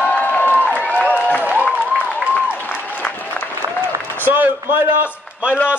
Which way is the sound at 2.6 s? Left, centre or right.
Left.